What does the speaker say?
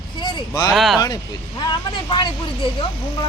શેરી. મારે પાણીપુરી. હા, અમને પાણીપુરી દેજો ભૂંગળા.